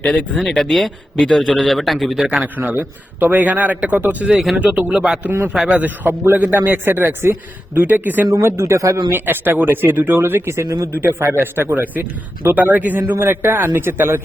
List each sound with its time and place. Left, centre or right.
0.3 s a man's voice: centre
2.2 s a man's voice: centre
5.2 s a man's voice: right
5.5 s a man's voice: centre
8.4 s speech: right
9.0 s a man's voice: right